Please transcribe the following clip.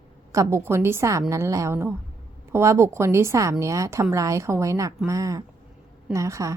กับบุคคลที่สามนั้นแล้วเนาะเพราะว่าบุคคลที่สามเนี้ยทำร้ายเขาไว้หนักมาก นะคะ